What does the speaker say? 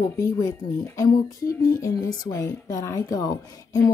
Will be with me and will keep me in this way that I go and will.